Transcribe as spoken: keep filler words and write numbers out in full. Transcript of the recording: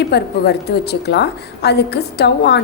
பருப்பு வறுத்து வச்சுக்கலாம். அதுக்கு ஸ்டவ் ஆன்.